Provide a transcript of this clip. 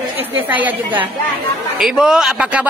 SD saya juga. Ibu, apa kabar?